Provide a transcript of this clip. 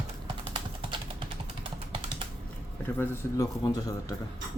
এটার প্রাইস হচ্ছে 2,50,000 টাকা।